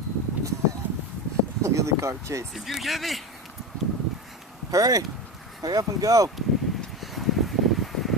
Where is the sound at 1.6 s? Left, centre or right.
Right.